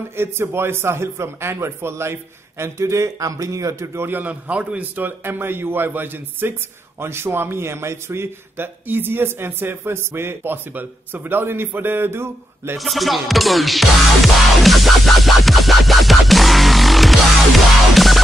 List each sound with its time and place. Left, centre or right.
0.1 s a man's voice: right
2.6 s a man's voice: right
4.0 s a man's voice: right
4.9 s speech: right
7.0 s a man's voice: right
8.8 s speech: right
12.7 s music: centre